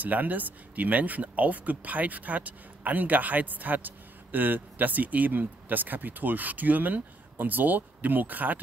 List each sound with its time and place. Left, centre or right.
0.0 s speech: right